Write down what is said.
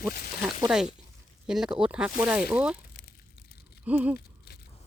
อดหักบ่ได้ เห็นแล้วก็อดหักบ่ได้โอ้ย